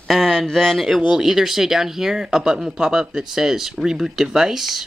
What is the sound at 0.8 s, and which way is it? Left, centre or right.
A man's voice, centre.